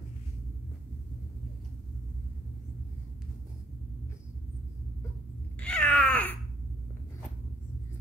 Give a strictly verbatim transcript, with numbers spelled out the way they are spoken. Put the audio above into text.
(no speech)